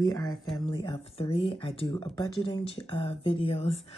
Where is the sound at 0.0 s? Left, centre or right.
Centre.